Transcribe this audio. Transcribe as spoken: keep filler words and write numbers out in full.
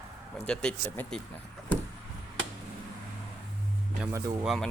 เหมือนจะติดแต่ไม่ติดนะ เดี๋ยวมาดูว่ามัน